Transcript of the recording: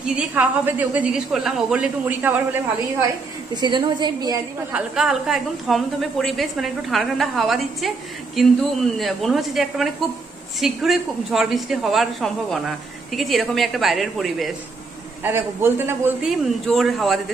কি দিয়ে খাওয়া হবে দিয়ে ওকে জিজ্ঞেস করলাম, ও বললে একটু মুড়ি খাবার হলে ভালোই হয়। তো সেজন্য হচ্ছে আমি পেঁয়াজি। হালকা হালকা একদম থমথমে পরিবেশ, মানে একটু ঠান্ডা ঠান্ডা হাওয়া দিচ্ছে, কিন্তু মনে হচ্ছে যে একটা মানে খুব শীঘ্রই খুব ঝড় বৃষ্টি হওয়ার সম্ভাবনা, ঠিক আছে, এরকমই একটা বাইরের পরিবেশ। আর দেখো বলতে না বলতেই জোর হাওয়া দিতে।